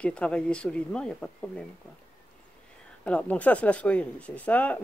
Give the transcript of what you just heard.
Qui est travaillé solidement, il n'y a pas de problème, quoi. Alors, donc ça, c'est la soierie, c'est ça.